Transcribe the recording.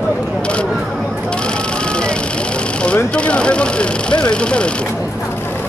왼쪽에서 세 번째. 맨 왼쪽, 맨 왼쪽.